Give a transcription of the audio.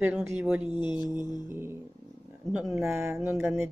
Per un Rivoli non danneggiato.